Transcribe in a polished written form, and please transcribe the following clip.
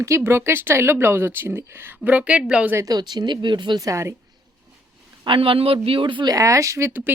Brocade స్టైల్లో blouse వచ్చింది. Brocade blouse అయితే వచ్చింది. Beautiful saree. And one more beautiful ash with pink.